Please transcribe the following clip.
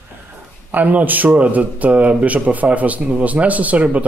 I'm not sure that bishop f5 was necessary, but